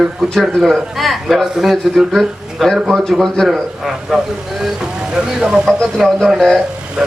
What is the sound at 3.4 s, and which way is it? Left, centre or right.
Speech, centre.